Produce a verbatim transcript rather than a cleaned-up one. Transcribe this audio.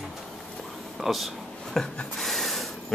Aus.